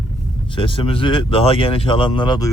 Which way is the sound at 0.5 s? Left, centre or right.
Centre.